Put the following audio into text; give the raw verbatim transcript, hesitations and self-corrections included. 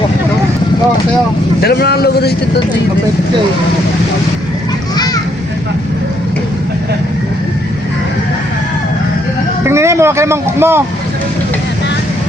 Oh, sa'yo. Dala mo na ang logo si Tito Didi. Tingnan mo, kay mangkok mo.